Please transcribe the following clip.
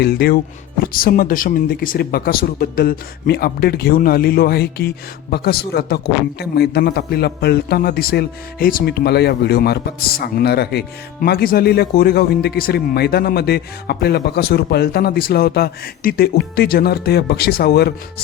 देव वृत्सम दशम हिंदकेसरी बकासूरबद्दल मी अपडेट घेऊन आलेलो आहे की बकासूर आता कोणत्या मैदानात आपल्याला पळताना दिसेल, हेच मी तुम्हाला या व्हिडिओमार्फत सांगणार आहे. मागे झालेल्या कोरेगाव हिंदकेसरी मैदानामध्ये आपल्याला बकासूर पळताना दिसला होता. तिथे उत्तेजनार्थ या बक्षिसावर.